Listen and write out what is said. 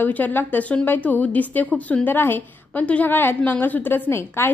विचारू लागतं, सुनबाई तू दिसते खूप सुंदर आहे, पण तुझ्या गळ्यात मंगळसूत्रच नाही, काय?